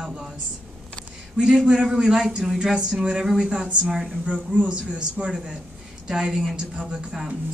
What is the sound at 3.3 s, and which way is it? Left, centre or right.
Speech, right.